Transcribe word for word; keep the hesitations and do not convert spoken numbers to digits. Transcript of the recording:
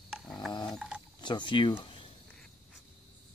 Uh, so if you